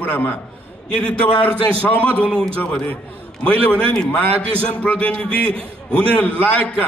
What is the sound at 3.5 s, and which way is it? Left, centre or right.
A man's voice, left.